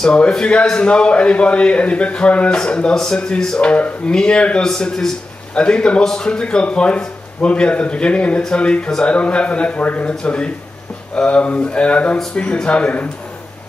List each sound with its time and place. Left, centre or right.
0.0 s a man's voice: centre